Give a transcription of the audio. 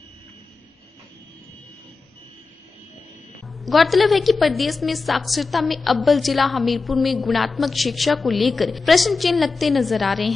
गौरतलब है कि प्रदेश में साक्षरता में अव्वल जिला हमीरपुर में गुणात्मक शिक्षा को लेकर प्रश्न चिन्ह लगते नजर आ रहे हैं।